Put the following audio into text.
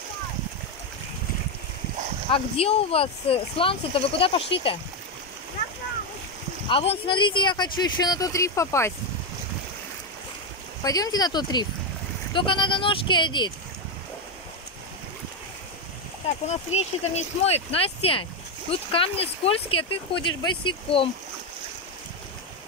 А где у вас сланцы-то? Вы куда пошли-то? А вон, смотрите, я хочу еще на тот риф попасть. Пойдемте на тот риф. Только надо ножки одеть. Так, у нас вещи там не смоет. Настя, тут камни скользкие, а ты ходишь босиком.